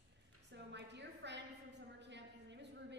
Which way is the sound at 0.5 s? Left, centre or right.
Right.